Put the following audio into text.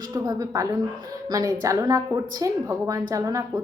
সুষ্ঠুভাবে পালন মানে চালনা করছেন, ভগবান চালনা।